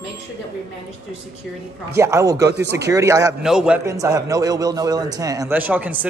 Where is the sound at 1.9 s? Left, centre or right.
Centre.